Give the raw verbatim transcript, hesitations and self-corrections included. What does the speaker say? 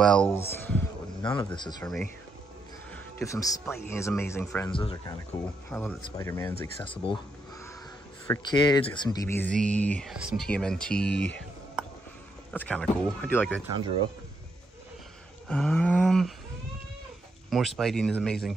Wells. None of this is for me. Do have some Spidey and His Amazing Friends. Those are kind of cool. I love that Spider-Man's accessible for kids. Got some D B Z, some T M N T. That's kind of cool. I do like that Tanjiro. Um, more Spidey and His Amazing